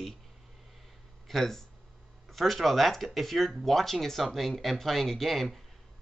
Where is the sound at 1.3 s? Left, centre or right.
Centre.